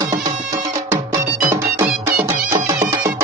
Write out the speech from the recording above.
(no speech)